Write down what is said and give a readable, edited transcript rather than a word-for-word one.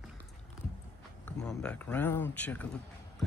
Come on back around, check a look.